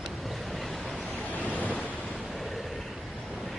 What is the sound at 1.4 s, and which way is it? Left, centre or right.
Waves, left.